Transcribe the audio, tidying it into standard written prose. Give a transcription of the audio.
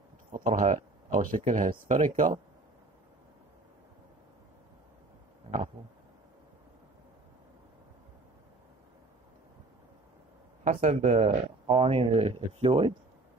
قطرها أو شكلها spherical، عفوا، حسب قوانين ال fluid.